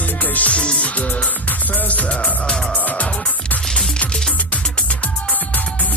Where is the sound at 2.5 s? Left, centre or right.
Centre.